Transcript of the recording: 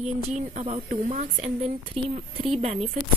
in about 2 marks, and then three benefits.